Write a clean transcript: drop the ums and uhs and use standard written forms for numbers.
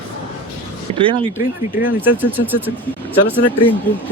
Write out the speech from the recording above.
Train आली, train आली, train आली. चल चल चल चल चल, चला चला, ट्रेन ट्रेन.